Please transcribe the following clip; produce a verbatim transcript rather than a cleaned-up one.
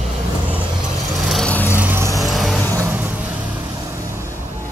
(no speech)